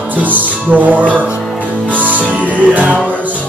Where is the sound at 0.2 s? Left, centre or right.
Right.